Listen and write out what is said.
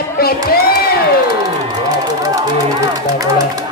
Kecil. Lagi-lagi.